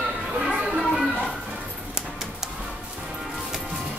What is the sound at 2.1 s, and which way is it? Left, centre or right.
Music, centre.